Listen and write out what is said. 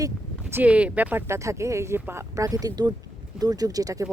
যে ব্যাপারটা থাকে, এই যে প্রাকৃতিক দুর্যোগ যেটাকে।